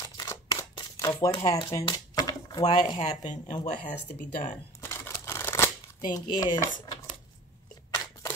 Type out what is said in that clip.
of what happened, why it happened, and what has to be done. Thing is,